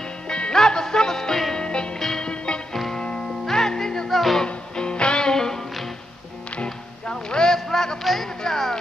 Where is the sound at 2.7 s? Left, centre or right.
Centre.